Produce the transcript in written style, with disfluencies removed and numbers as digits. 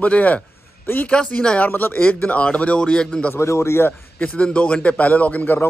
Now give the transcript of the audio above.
बजे है। तो ये क्या सीन है यार, मतलब एक दिन 8 बजे हो रही है, एक दिन 10 बजे हो रही है, किसी दिन 2 घंटे पहले लॉगिन कर रहा हूँ।